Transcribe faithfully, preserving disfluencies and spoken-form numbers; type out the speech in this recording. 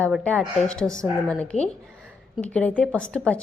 కాబట్టి ఆ టేస్ట్ వస్తుంది మనకి. ఇంక ఇక్కడైతే ఫస్ట్ పచ్చి.